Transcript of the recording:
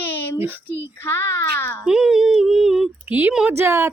মিষ্টি খা। কি মজা।